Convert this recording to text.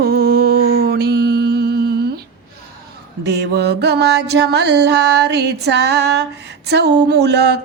देव ग माझ्या मल्हारीचा चौमुल.